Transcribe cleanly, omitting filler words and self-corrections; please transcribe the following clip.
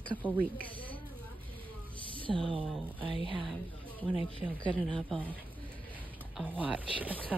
Couple weeks. So I have, when I feel good enough, I'll watch a couple.